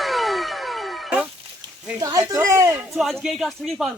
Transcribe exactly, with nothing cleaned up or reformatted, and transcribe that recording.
তাই তো রে। চো, আজকে এই গাছ থেকেই পারবো।